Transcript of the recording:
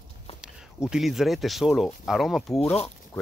Utilizzerete solo aroma puro,